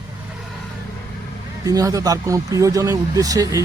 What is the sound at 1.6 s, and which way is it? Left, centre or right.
Speech, centre.